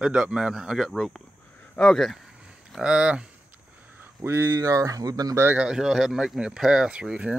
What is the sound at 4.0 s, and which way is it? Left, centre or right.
Speech, right.